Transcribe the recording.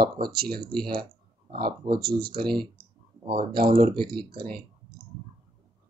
आपको अच्छी लगती है आप वो चूज़ करें और डाउनलोड पे क्लिक करें।